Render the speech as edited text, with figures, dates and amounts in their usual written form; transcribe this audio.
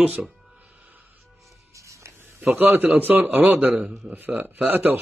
النصرة. فقالت الأنصار أرادنا، فأتوا.